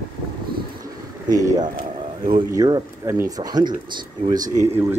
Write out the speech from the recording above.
Europe, I mean, for hundreds, it was.